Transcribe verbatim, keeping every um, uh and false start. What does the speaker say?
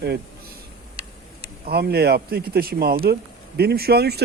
Evet. Hamle yaptı. İki taşımı aldı. Benim şu an üç.